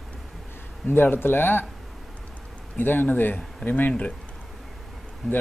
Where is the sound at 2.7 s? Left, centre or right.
Left.